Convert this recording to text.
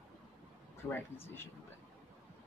Correct decision, but.